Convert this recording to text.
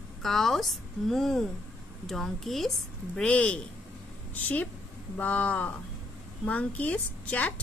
Cows moo, donkeys bray, sheep baa, monkeys chat.